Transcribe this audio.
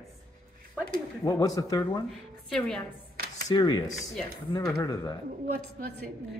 What do you prefer? What's the third one? Cereals. Serious. Yes. I've never heard of that. What's it?